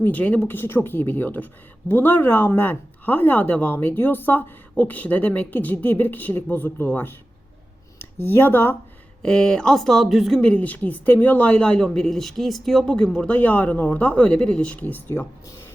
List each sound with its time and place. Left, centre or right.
0.0 s speech: centre
9.2 s speech: centre
10.4 s speech: centre